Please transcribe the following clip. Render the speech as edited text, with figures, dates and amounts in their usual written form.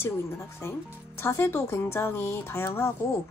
치고 있는 학생. 자세도 굉장히 다양하고.